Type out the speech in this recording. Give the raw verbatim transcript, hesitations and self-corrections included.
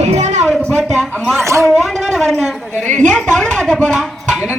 நீதானே அவளுக்கு போட்ட. அம்மா. அவ ஓண்ட தானே வரணும். சரி. ஏன் தவளை காட்ட போறா? என்ன?